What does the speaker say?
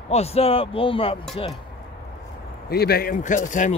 I'll start up, warm up, so I'll get back and we'll cut the time.